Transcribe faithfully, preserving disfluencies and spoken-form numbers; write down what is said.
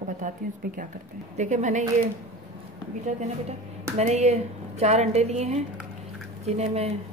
बताती हूँ इसमें क्या करते हैं। देखिए मैंने ये बीटर देना बेटा, मैंने ये चार अंडे लिए हैं जिन्हें मैं।